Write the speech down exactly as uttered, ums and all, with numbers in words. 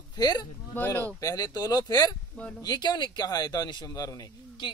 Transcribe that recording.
फिर बोलो, पहले तोलो फिर बोलो। ये क्यों नहीं कहा है दानिश्वरों ने कि?